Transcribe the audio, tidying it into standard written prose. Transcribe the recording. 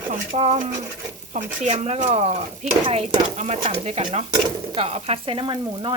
หอมป้อม หอมเตียม แล้วก็พริกไทยเจ้า เอามาต๋ำตวยกั๋นเนาะ ก็เอาผัดใส่น้ำมันหมูหน้อ